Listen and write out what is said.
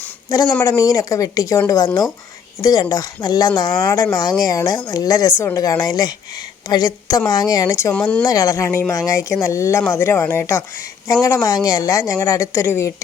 അന്നേരം നമ്മുടെ മീനൊക്കെ വെട്ടിക്കൊണ്ട് വന്നു. ഇത് കണ്ടോ, നല്ല നാടൻ മാങ്ങയാണ്. നല്ല രസമുണ്ട് കാണാൻ അല്ലേ. പഴുത്ത മാങ്ങയാണ്, ചുമന്ന കളറാണ് ഈ മാങ്ങയ്ക്ക്, നല്ല മധുരമാണ് കേട്ടോ. ഞങ്ങളുടെ മാങ്ങയല്ല, ഞങ്ങളുടെ അടുത്തൊരു വീട്ടിൽ.